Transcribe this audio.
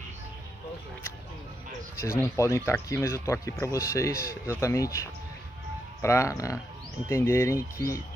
Vocês não podem estar aqui, mas eu tô aqui para vocês exatamente para, né, entenderem que